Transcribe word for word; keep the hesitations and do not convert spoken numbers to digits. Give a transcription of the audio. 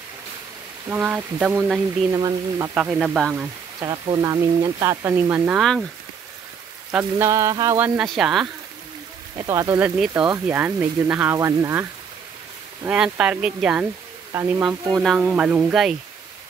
Mga damo na hindi naman mapakinabangan. Tsaka po namin yan tataniman ng pag nahawan na siya, ito katulad nito, yan, medyo nahawan na. Ngayon, target dyan, taniman po ng malunggay.